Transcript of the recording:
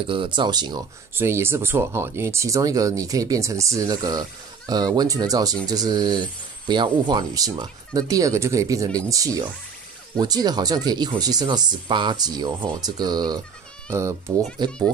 个造型哦，所以也是不错哈。因为其中一个你可以变成是那个温泉的造型，就是不要物化女性嘛。那第二个就可以变成灵气哦。我记得好像可以一口气升到18级哦，吼，这个薄。